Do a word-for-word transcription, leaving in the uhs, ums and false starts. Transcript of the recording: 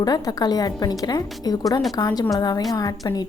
கூட தக்காளியை ஆட் பண்ணிக்கிறேன். இது கூட அந்த காஞ்ச மிளகாவையும் ஆட் பண்ணிவிட்டு.